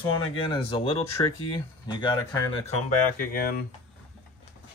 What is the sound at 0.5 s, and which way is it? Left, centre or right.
Speech, centre.